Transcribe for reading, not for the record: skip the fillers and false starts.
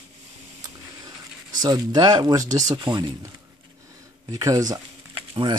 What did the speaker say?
So that was disappointing, because when I